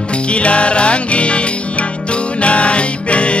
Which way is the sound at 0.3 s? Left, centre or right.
Left.